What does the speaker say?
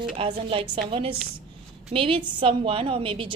As in like someone is, maybe it's someone or maybe